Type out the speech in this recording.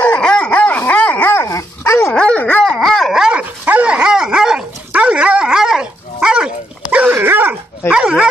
Hey,